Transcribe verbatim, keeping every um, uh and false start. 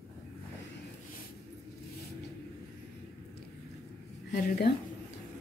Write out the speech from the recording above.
هرجع.